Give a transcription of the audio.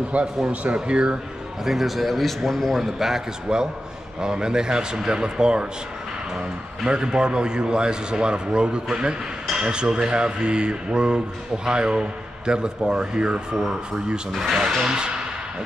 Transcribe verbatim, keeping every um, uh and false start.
Platform set up here. I think there's at least one more in the back as well. Um, and they have some deadlift bars. Um, American Barbell utilizes a lot of Rogue equipment, and so they have the Rogue Ohio deadlift bar here for, for use on these platforms.